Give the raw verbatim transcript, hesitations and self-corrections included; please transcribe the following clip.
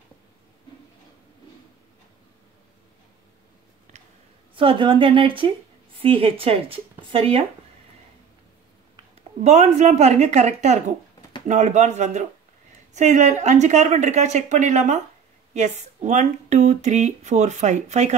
So அது வந்து என்ன ஆயிடுச்சு? சிஹெச் ஆயிடுச்சு. சரியா? பாண்ட்ஸ்லாம் பாருங்கள், கரெக்டாக இருக்கும். நாலு பாண்ட்ஸ் வந்துடும். ஸோ இதில் அஞ்சு கார்பன் இருக்கா செக் பண்ணிடலாமா? Yes, one two three four five five.